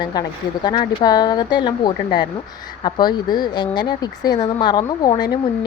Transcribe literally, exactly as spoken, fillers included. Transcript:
Connect ചെയ്തു. കാരണം അടിഭാഗത്തെ എല്ലാം പോയിട്ടുണ്ടായിരുന്നു. അപ്പോൾ ഇത് എങ്ങനെയാണ് ഫിക്സ് ചെയ്യുന്നത് മറന്നു പോണതിന് മുന്നേ.